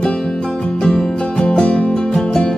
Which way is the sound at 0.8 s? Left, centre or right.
Centre.